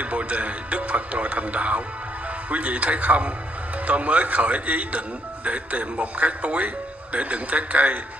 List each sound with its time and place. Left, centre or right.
0.0 s speech: right